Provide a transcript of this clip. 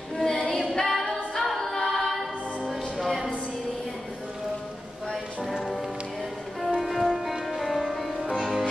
Many battles are lost, but you never see the end of the road while you're traveling with me.